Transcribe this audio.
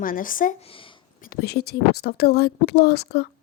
Мене все. Підпишіться і поставте лайк, будь ласка.